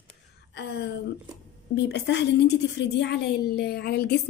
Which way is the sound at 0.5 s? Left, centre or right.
Left.